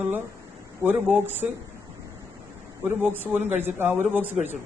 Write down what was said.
ഒരു ബോക്സ് പോലും കഴിച്ചിട്ട്, ഒരു ബോക്സ് കഴിച്ചുള്ളൂ.